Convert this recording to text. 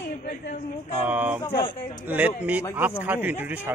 Let me ask her to introduce.